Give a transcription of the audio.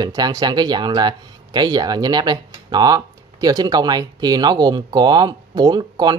Chuyển sang sang cái dạng là nhân ép đây. Đó, thì ở trên cầu này thì nó gồm có 4 con.